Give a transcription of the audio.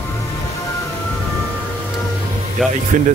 Ja, ich finde